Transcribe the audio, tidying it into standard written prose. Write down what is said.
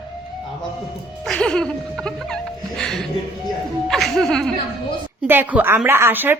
দেখো, আমরা আসার।